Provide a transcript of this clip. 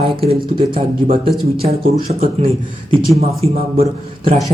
काय करेल तू त्याचा अजिबातच विचार करू शकत नाही. तिची माफी माग बरं. तर अशा.